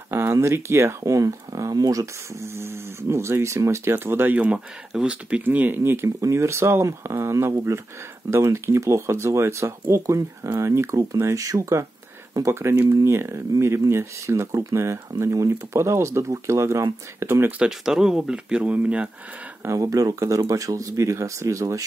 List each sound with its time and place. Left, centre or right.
0.1 s speech: right
2.5 s speech: right
17.6 s speech: centre
19.6 s speech: right